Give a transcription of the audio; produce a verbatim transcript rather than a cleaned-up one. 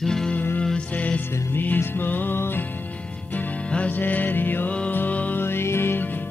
Jesús es el mismo ayer y hoy.